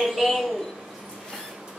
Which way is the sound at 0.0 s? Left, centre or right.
Centre.